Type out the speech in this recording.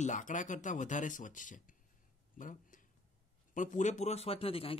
લાકડા કરતાં વધારે સ્વચ્છ છે, બરાબર? પણ પૂરેપૂરો સ્વચ્છ નથી, કારણ